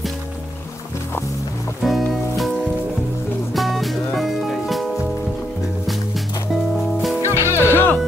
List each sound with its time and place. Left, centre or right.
1.8 s music: centre
3.5 s music: centre
7.2 s music: left